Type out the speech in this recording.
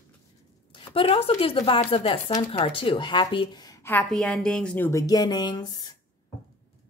But it also gives the vibes of that Sun card too. Happy, happy endings, new beginnings.